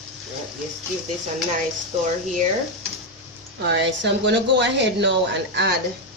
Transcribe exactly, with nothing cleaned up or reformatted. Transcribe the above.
Just give this a nice stir here. Alright, so I'm gonna go ahead now and add